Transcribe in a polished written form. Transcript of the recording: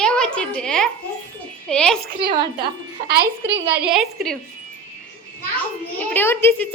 ఏమొచ్చింది? Ice cream అంట. Ice cream కాదు, ఐస్ క్రీమ్. ఇప్పుడు ఎవరు తీసి?